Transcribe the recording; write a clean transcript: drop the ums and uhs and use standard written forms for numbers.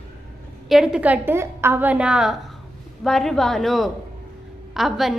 எடுத்துக்காட்டு அவனா, வருவானோ. அவனா.